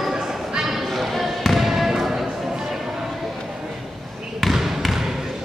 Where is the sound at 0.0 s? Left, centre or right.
Centre.